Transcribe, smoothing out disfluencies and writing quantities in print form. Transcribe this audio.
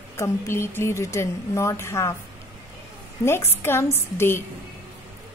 Completely written, not half. Next comes day.